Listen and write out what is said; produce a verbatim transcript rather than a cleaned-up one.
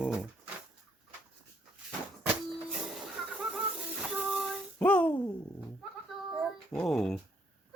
와우. 와우.